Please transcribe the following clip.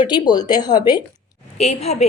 বলতে হবে। এইভাবে।